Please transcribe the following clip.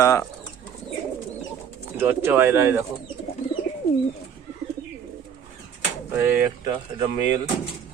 জচ্চা পায়রা, এই দেখো, এই একটা, এটা মেল।